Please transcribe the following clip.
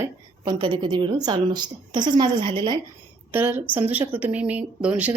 पण कधी कधी व्हिडिओ चालू नसतो. तसंच माझं झालेलं आहे. तर समजू शकता तुम्ही, मी 200.